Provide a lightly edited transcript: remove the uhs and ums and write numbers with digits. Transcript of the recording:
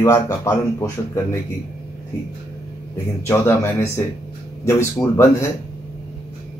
परिवार का पालन पोषण करने की थी, लेकिन 14 महीने से जब स्कूल बंद है।